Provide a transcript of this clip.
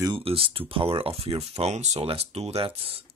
Do is to power off your phone, so let's do that.